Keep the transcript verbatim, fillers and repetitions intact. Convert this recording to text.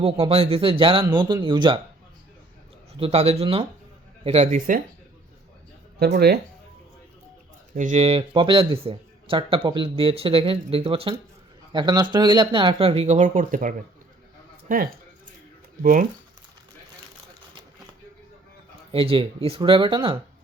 Company দিছে, যারা নতুন ইউজার শুধু তাদের জন্য এটা দিছে। তারপরে এই যে পপুলার দিছে, চারটা পপুলার দিয়েছে, দেখেন, দেখতে পাচ্ছেন। একটা নষ্ট হয়ে গেলে আপনি আরেকটা রিকভার করতে পারবেন। হ্যাঁ, এবং এই যে স্ক্রুড্রাইভারটা না।